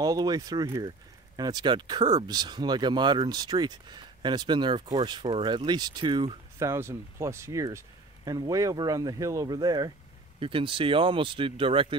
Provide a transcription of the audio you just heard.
All the way through here, and it's got curbs like a modern street, and it's been there, of course, for at least 2,000 plus years. And way over on the hill over there, you can see almost directly